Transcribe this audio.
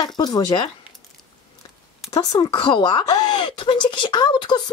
Tak, podwozie. To są koła. To będzie jakieś autko.